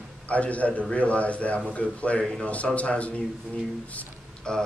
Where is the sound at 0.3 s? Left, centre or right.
Left.